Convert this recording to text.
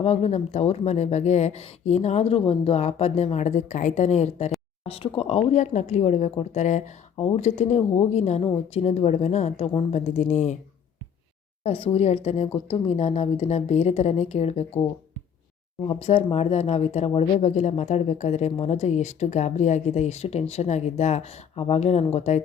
ಯಾವಾಗಲೂ ನಮ್ಮ ತವ್ರ ಮನೆ ಬಗ್ಗೆ ಏನಾದರೂ ಒಂದು ಆಪಾದನೆ ಮಾಡೋದಕ್ಕೆ ಕಾಯ್ತಾನೇ ಇರ್ತಾರೆ. ಅಷ್ಟಕ್ಕೂ ಅವ್ರು ಯಾಕೆ ನಕಲಿ ಒಡವೆ ಕೊಡ್ತಾರೆ? ಅವ್ರ ಜೊತೆನೇ ಹೋಗಿ ನಾನು ಚಿನ್ನದ ಒಡವೆನ ತೊಗೊಂಡು ಬಂದಿದ್ದೀನಿ. ಸೂರ್ಯ ಹೇಳ್ತಾನೆ, ಗೊತ್ತು ಮೀನಾ, ನಾವು ಇದನ್ನು ಬೇರೆ ಥರನೇ ಕೇಳಬೇಕು. ಅಬ್ಸರ್ವ್ ಮಾಡ್ದೆ, ನಾವು ಈ ಥರ ಒಡವೆ ಬಗ್ಗೆ ಎಲ್ಲ ಮಾತಾಡಬೇಕಾದ್ರೆ ಮನೋಜ ಎಷ್ಟು ಗಾಬರಿ ಆಗಿದ್ದ, ಎಷ್ಟು ಟೆನ್ಷನ್ ಆಗಿದ್ದ, ಆವಾಗಲೇ ನನಗೆ ಗೊತ್ತಾಯ್ತು.